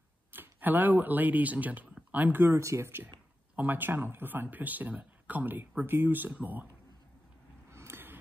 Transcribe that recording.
Hello, ladies and gentlemen. I'm Guru TFJ. On my channel, you'll find pure cinema, comedy, reviews, and more.